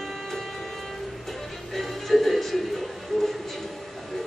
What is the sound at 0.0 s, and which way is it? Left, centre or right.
Music, centre.